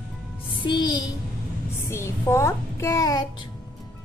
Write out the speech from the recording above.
C. C for cat.